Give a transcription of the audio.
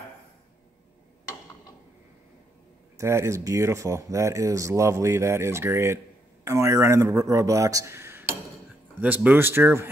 That is beautiful. That is lovely. That is great. I'm already running the roadblocks. This booster